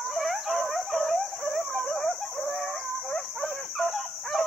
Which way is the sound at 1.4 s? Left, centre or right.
Right.